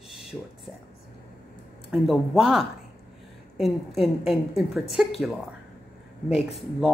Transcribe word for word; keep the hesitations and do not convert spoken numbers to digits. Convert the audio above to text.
Short sounds. And the Y, in, in, in, in particular, makes long.